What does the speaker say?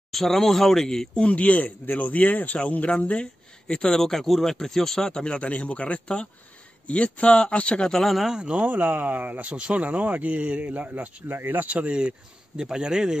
José Ramón Jáuregui, un 10 de los 10, o sea, un grande. Esta de boca curva es preciosa, también la tenéis en boca recta. Y esta hacha catalana, ¿no? La Solsona, ¿no? Aquí el hacha de Pallarés,